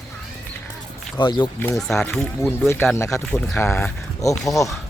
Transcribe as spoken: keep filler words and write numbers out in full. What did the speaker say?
ก็ยกมือสาธุบุญด้วยกันนะคะ ทุกคนค่ะโอ้พ่อ